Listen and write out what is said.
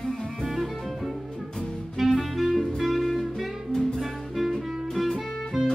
(no speech)